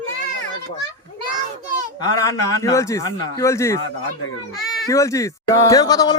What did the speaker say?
আর আর না, আর না, কি বলছিস? আর না। কি বলছিস? কি বলছিস? কেউ কথা বলবে।